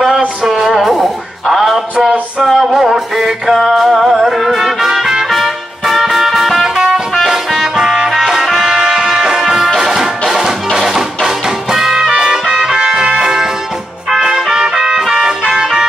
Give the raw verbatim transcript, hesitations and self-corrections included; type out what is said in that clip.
आमचो सावोटेकार.